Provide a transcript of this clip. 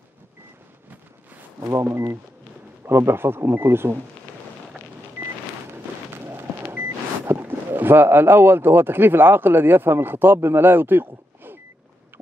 اللهم امين، رب يحفظكم من كل سوء. فالأول هو تكليف العاقل الذي يفهم الخطاب بما لا يطيقه.